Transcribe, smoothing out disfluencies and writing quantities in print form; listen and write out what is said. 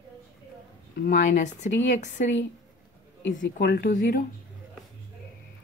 Minus 3x3 is equal to 0.